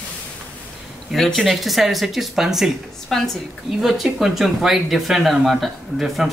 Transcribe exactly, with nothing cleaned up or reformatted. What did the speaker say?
ఇది వచ్చి నెక్స్ట్ శారీస్ వచ్చి spun silk. Spun silk. ఇవి వచ్చి కొంచెం క్వైట్ డిఫరెంట్ అనమాట, డిఫరెంట్.